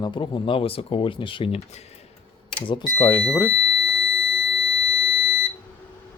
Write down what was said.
Напругу на високовольтній шині. Запускаю гібрид.